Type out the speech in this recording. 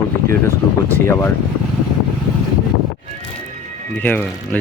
ভিডিওটা শুরু করছি আবার।